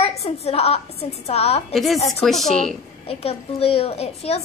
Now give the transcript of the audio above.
Since it's off. It is squishy. Like a blue. It feels.